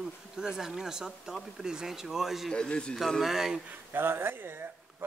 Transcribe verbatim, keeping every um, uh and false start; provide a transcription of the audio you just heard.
Todas as minas só top presente hoje. É desse também. Ela, é, é.